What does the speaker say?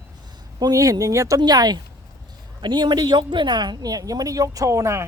พวกนี้เห็นอย่างเงี้ยต้นใหญ่ อันนี้ยังไม่ได้ยกด้วยนะเนี่ยยังไม่ได้ยกโชว์นะ